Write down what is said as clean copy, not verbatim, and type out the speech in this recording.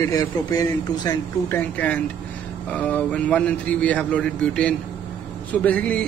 Here propane in 2 tank, and when 1 and 3 we have loaded butane. So basically